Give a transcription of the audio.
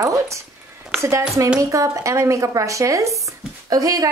Out. So that's my makeup and my makeup brushes. Okay, you guys.